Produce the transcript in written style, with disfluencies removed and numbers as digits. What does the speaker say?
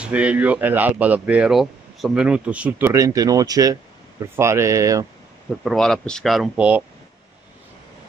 Sveglio, è l'alba davvero. Sono venuto sul torrente Noce per provare a pescare un po'.